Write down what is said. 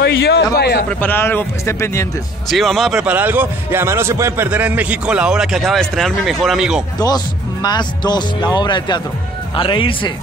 Ya vamos a preparar algo, estén pendientes. Sí, vamos a preparar algo y además no se pueden perder en México la obra que acaba de estrenar mi mejor amigo. 2 más 2, la obra de teatro. A reírse.